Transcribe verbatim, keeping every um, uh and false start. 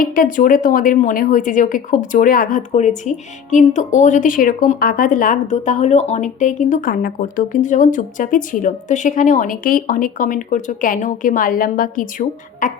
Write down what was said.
অনেকটা জোরে তোমাদের মনে হয়েছে যে ওকে খুব জোরে আঘাত করেছি, কিন্তু ও যদি সেরকম আঘাত লাগতো তাহলে ও অনেকটাই কিন্তু কান্না করতো, কিন্তু যখন চুপচাপই ছিল। তো সেখানে অনেকেই অনেক কমেন্ট করছো কেন ওকে মারলাম বা কিছু। এক।